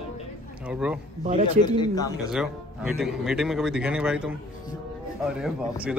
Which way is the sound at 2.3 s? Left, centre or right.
Centre.